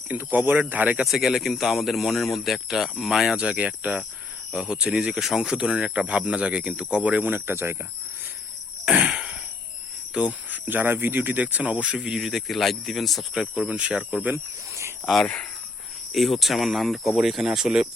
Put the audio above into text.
কিন্তু কবরের ধারে কাছে গেলে কিন্তু আমাদের মনের মধ্যে একটা মায়া জাগে, একটা হচ্ছে নিজেকে সংশোধনের একটা ভাবনা জাগে। কিন্তু কবর এমন একটা জায়গা। তো যারা ভিডিওটি দেখছেন অবশ্যই ভিডিওটি দেখতে লাইক দিবেন, সাবস্ক্রাইব করবেন, শেয়ার করবেন। আর এই হচ্ছে আমার নানার কবর। এখানে আসলে।